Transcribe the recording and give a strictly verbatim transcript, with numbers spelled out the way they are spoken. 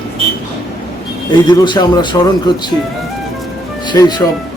এই দিবসে আমরা স্মরণ করছি সেই সব।